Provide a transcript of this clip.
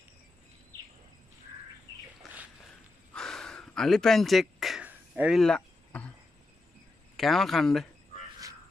අලි පැංචෙක් ඇවිල්ලා කෑම කන්න.